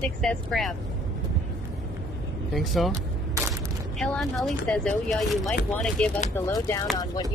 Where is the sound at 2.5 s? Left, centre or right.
Centre.